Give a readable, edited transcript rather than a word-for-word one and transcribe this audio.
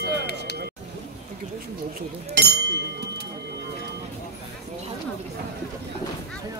이렇게 보시면 없어도.